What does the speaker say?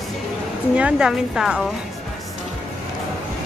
Tingnan, ang daming tao.